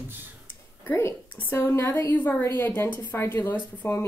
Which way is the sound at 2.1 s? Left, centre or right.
Left.